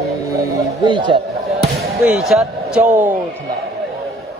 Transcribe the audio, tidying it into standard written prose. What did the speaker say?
វិចិត្រ វិចិត្រចូលថ្នាក់។